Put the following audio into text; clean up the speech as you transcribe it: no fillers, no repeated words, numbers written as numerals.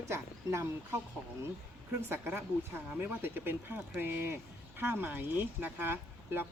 จะนำเข้าของเครื่องสักการะบูชาไม่ว่าแต่จะเป็นผ้าแพร ผ้าไหมนะคะแล้ว